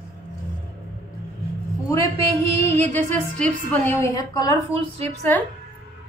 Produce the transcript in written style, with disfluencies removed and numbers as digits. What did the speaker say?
पूरे पे ही ये जैसे स्ट्रिप्स बनी हुई हैं, कलरफुल स्ट्रिप्स हैं।